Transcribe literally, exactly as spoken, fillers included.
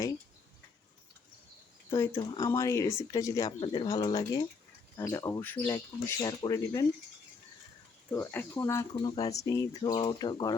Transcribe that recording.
তো এই তো আমার এই রেসিপিটা যদি আপনাদের ভালো লাগে তাহলে অবশ্যই লাইক, কমেন্ট, share করে দিবেন। তো এখন আর কোনো কাজ নেই, ধোয়া ওটা গরম।